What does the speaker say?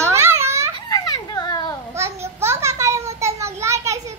Fernando! Huwag niyo po kakalimutan mag-like and